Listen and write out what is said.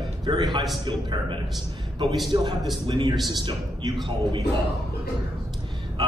Very high skilled paramedics. But we still have this linear system, you call, we call.